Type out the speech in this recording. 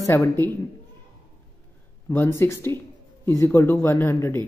70 160 is equal to 180।